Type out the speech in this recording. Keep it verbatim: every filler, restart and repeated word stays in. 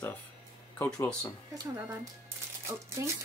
Stuff. Coach Wilson. That's not that bad. Oh, thanks.